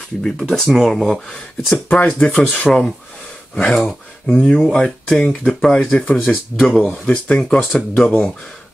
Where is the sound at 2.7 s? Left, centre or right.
Centre.